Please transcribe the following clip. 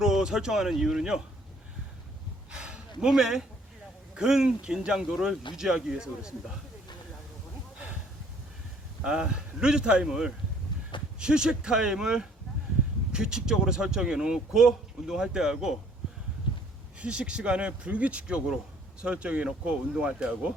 설정하는 이유는요, 몸의 근긴장도를 유지하기 위해서 그렇습니다. 루즈 타임을, 휴식 타임을 규칙적으로 설정해 놓고 운동할 때하고 휴식 시간을 불규칙적으로 설정해 놓고 운동할 때하고.